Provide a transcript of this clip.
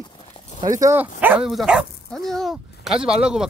잘 있어. 다음에 보자. 안녕. 가지 말라고 막.